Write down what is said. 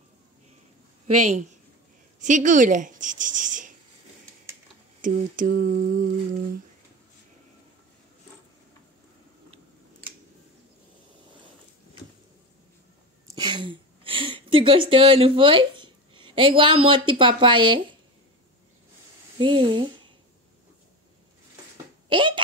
Vem. Segura. Tutu. Tu gostou, não foi? É igual a moto de papai, é? É. Eita!